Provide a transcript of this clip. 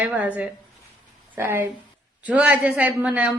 આવ્યા છે સાહેબ. જો આજે સાહેબ મને.